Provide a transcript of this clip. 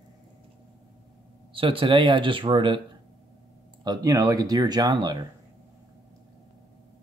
So today I just wrote it, you know, like a Dear John letter.